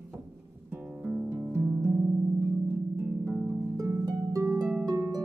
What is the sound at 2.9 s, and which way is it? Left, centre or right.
Harp, right.